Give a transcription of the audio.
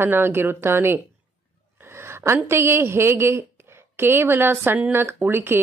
ಅರ್ಹನಾಗಿರುತ್ತಾನೆ. ಅಂತೆಯೇ ಹೇಗೆ ಕೇವಲ ಸಣ್ಣ ಉಳಿಕೆಯ.